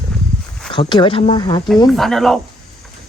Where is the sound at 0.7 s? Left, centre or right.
Centre.